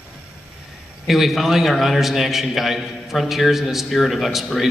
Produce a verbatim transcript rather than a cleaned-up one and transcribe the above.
Haley, following our Honors in Action guide, Frontiers in the Spirit of Exploration.